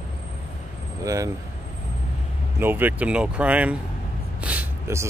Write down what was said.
Then No Victim, No Crime. This is